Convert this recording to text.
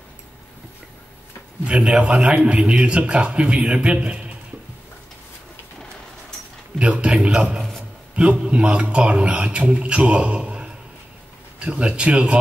Viện Đại học Vạn Hạnh thì như tất cả quý vị đã biết, được thành lập lúc mà còn ở trong chùa, tức là chưa có.